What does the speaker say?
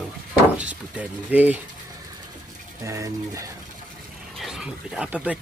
I'll just put that in there and just move it up a bit.